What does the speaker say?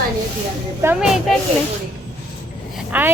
તમે છે ને આ.